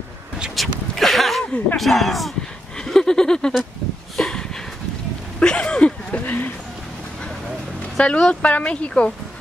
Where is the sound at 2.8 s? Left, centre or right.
Centre.